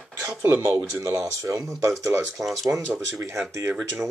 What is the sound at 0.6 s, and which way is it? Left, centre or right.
Speech, right.